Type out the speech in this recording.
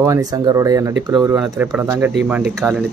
பவானி சங்கருடைய நடிப்பில் உருவான திரைப்படம் தாங்க டிமாண்டி காலனி.